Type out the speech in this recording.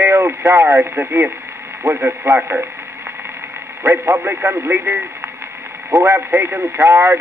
Charge that it was a slacker. Republican leaders who have taken charge.